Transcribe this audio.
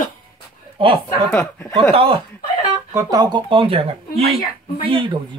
哦，個兜啊，個兜乾乾淨嘅，唔係啊，唔係啊。依度。